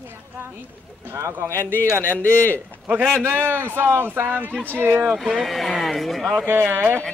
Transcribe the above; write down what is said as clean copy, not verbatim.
เอาของแอนดี้ก่อนแอนดี้ โอเคหนึ่งสองสามชิวๆโอเค โอเค